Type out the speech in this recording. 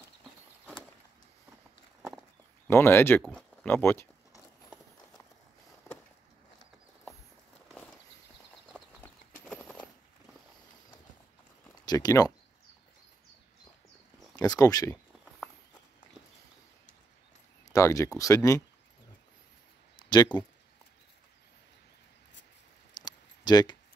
No ne, Jacku. No pojď. Jackie, no. Neskoušej. Tak, Jacku, sedni. Jacku. Jack.